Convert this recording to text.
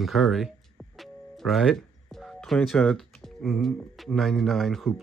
Curry, right? 22 out of 99 hoop.